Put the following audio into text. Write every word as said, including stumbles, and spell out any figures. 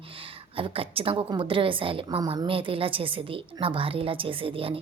అవి ఖచ్చితంగా ఒక ముద్ర వేసేయాలి. మా మమ్మీ అయితే ఇలా చేసేది, నా భార్య ఇలా చేసేది అని.